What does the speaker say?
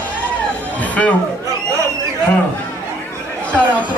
You feel me? Huh. Shout out to